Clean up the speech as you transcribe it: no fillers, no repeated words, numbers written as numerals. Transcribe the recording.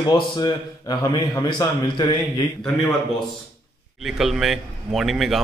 Boss हमें हमेशा मिलते रहें, यही धन्यवाद बॉस। कल मैं मॉर्निंग में गांव।